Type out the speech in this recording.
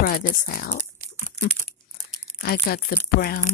Try this out. I got the brown.